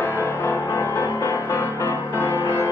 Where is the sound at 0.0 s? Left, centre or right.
Left.